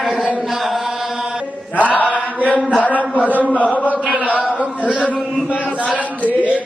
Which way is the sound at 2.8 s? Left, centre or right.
Left.